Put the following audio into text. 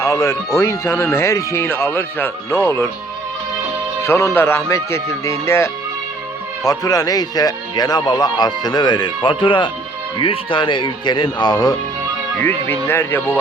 Alır. O insanın her şeyini alırsa ne olur? Sonunda rahmet kesildiğinde fatura neyse Cenab-ı Allah aslını verir. Fatura 100 tane ülkenin ahı, yüz binlerce bu.